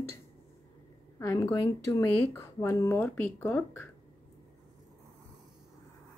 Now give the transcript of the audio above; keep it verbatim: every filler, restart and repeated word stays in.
I'm going to make one more peacock.